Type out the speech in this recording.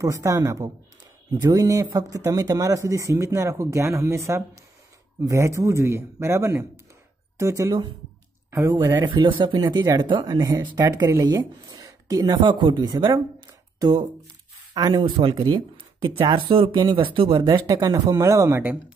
પ્રોત્સાહન આપો. જોઈને ફક્ત તમે તમારા સુધી સીમિત ના રાખો, જ્ઞાન હંમેશા વહેંચવું જોઈએ, બરાબર ને? તો ચલો, હવે હું વધારે ફિલોસોફી નથી જાણતો અને સ્ટાર્ટ કરી લઈએ કે નફા ખોટ વિશે, બરાબર? તો આને હું સોલ્વ કરીએ કે 400 રૂપિયાની વસ્તુ પર 10% નફો મેળવવા માટે.